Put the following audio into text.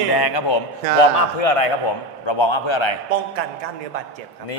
แดงครับผม warm up เพื่ออะไรครับผมเรา warm up เพื่ออะไร ป้องกันกล้ามเนื้อบาดเจ็บครับ